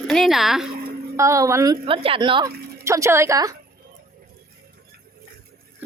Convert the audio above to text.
นี่นะ เออ วันจันทร์เนาะ ชดเชยกะ